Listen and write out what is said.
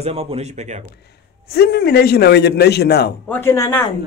Sema hapo unaishi peke yako. Si mimi naishi na wenye tunaishi nao. Wakina nani?